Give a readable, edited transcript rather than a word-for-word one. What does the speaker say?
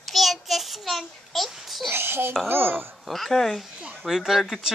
Oh, okay. We better get you.